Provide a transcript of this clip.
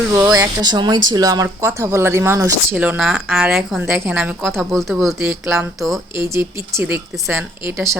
বলবো, একটা সময় ছিল আমার কথা বলারই মানুষ ছিল না, আর এখন দেখেন আমি কথা বলতে বলতে ক্লান্ত। এই যে পিচ্ছি দেখতেছেন, এটার সাথে।